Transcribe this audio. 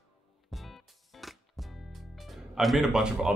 I've made a bunch of other